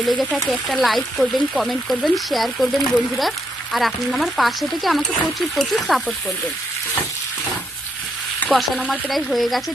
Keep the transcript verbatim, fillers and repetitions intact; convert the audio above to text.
লেগে থাকে একটা লাইক করবেন, কমেন্ট করবেন, শেয়ার করবেন বন্ধুরা। আর আপনারা আমার পাশে থেকে আমাকে প্রচুর প্রচুর সাপোর্ট করবেন। কষানো আমার প্রায় হয়ে গেছে।